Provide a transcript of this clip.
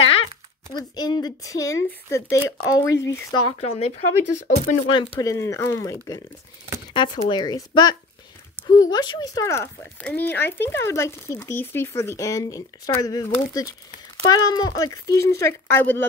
That was in the tins that they always restocked on. They probably just opened one and put it in. Oh my goodness. That's hilarious. But what should we start off with? I mean, I think I would like to keep these three for the end and start with Vivid Voltage. But like Fusion Strike, I would love.